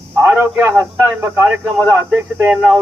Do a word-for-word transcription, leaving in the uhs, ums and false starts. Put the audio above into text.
ಆರೋಗ್ಯ ಹಸ್ತ ಎಂಬ ಕಾರ್ಯಕ್ರಮದ ಅಧ್ಯಕ್ಷತೆಯನ್ನ.